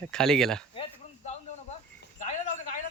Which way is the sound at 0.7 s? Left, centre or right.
Centre.